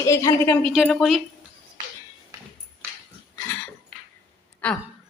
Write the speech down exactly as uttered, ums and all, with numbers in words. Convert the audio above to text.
এইখান থেকে আমি ভিডিও করি। আহ।